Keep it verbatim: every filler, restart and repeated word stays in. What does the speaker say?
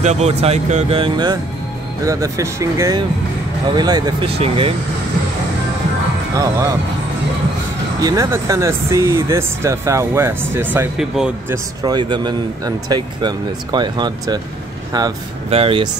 Double Taiko going there. We got the fishing game. Oh, we like the fishing game. Oh, wow. You never kind of see this stuff out west. It's like people destroy them and, and take them. It's quite hard to have various.